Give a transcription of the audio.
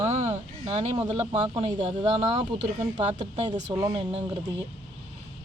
நானே முதல்ல பார்க்கணும், இது அதுதானா பூத்துருக்குன்னு பார்த்துட்டு தான் இதை சொல்லணும் என்னங்கிறதையே.